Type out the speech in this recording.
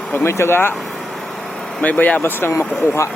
Pag may tiyaga, may bayabas kang makukuha.